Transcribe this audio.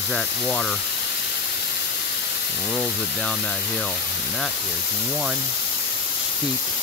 That water rolls it down that hill, and that is one steep